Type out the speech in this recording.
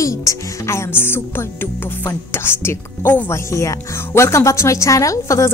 I am super duper fantastic over here. Welcome back to my channel. For those